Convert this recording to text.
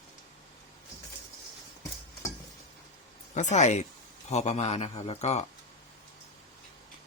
ก็ใส่พอประมาณนะครับ แล้วก็